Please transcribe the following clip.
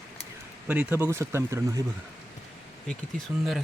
पण इथं बघू शकता मित्रांनो, हे बघा, हे किती सुंदर.